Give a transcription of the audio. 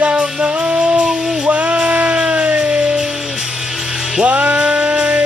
Don't know why. Why?